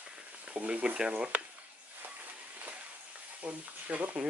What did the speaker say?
ผมลืมกุญแจรถ คนกุญแจรถผม